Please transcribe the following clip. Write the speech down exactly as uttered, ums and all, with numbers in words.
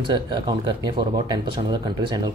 Account करती हैं for about ten percent of the country's annual।